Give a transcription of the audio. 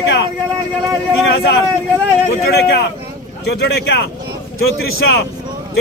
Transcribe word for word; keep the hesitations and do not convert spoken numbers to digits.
টাকা, তিন হাজার, চোদ্দ টাকা, চোদ্দ টাকা, চৌত্রিশশো।